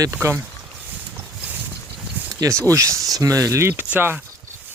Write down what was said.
Rybkom. Jest 8 lipca.